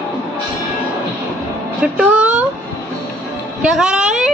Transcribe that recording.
छुट्टू क्या खा रहा है?